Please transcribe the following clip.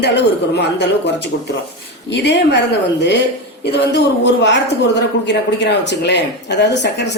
அளவு இருக்கணுமோ அந்த அளவு குறைச்சி கொடுத்துரும். இதே மருந்தை வந்து இது வந்து ஒரு வாரத்துக்கு ஒரு தடவை குடிக்கிறான் வச்சுங்களேன். அதாவது சர்க்கரை.